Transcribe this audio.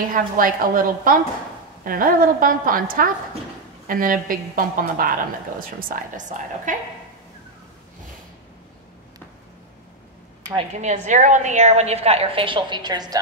You have like a little bump and another little bump on top, and then a big bump on the bottom that goes from side to side, okay? All right, give me a 0 in the air when you've got your facial features done.